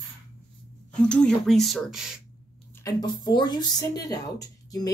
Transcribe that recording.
You do your research, and before you send it out, you make